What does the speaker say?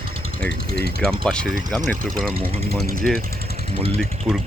এই গ্রাম পাশেরই গ্রাম, নেত্রকোনার মোহনগঞ্জের মল্লিকপুর।